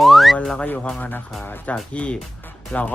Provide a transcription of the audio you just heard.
เราก็อยู่ห้องแล้วนะคะ จากที่เรา